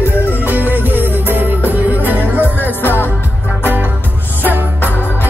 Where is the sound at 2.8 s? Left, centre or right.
Left.